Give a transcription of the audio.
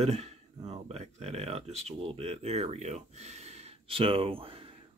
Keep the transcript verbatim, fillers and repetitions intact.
I'll back that out just a little bit. There we go. So